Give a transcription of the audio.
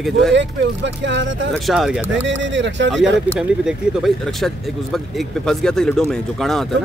जो है एक पे उज़्बेक क्या हारा था? रक्षा हार गया था। नहीं, रक्षा। अब यार अपनी फैमिली भी देखती है तो भाई रक्षा एक उज़्बेक एक पे फंस गया था लड्डू में जो काना आता है।